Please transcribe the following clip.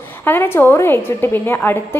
അങ്ങനെ ചോറ് കഴിച്ചിട്ട് പിന്നെ അടുത്ത